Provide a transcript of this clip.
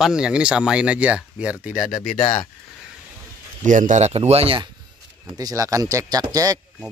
Yang ini samain aja biar tidak ada beda di antara keduanya. Nanti silakan cek. Mau.